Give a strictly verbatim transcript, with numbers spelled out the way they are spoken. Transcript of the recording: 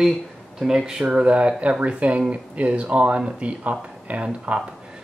To make sure that everything is on the up and up.